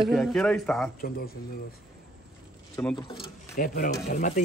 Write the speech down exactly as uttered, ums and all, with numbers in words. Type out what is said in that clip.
Que aquí ahí está. Son dos, son dos. Se me otro. Eh, pero cálmate.